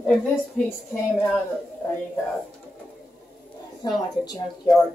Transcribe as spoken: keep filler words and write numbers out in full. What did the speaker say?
If this piece came out of a, uh, kind of like a junkyard.